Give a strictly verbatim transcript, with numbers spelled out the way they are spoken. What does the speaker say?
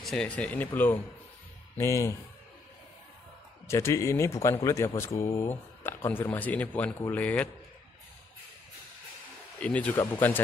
Se, se, ini belum. Nih. Jadi ini bukan kulit ya bosku. Tak konfirmasi ini bukan kulit. Ini juga bukan.